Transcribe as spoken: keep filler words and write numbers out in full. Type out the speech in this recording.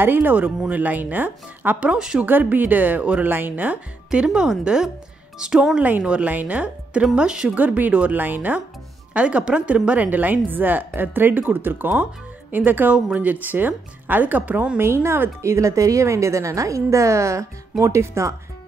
ஜரியில் ஒரு மூணு லைனு, அப்புறம் சுகர் பீடு ஒரு லைனு, திரும்ப வந்து ஸ்டோன் லைன் ஒரு லைனு, திரும்ப சுகர் பீடு ஒரு லைனு, அதுக்கப்புறம் திரும்ப ரெண்டு லைன் த்ரெட் கொடுத்துருக்கோம். இந்த கர்வ் முடிஞ்சிருச்சு. அதுக்கப்புறம் மெயினாக இதில் தெரிய வேண்டியது என்னென்னா இந்த மோட்டிஃப் தான்.